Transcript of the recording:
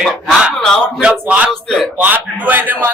Part 2 అయితే.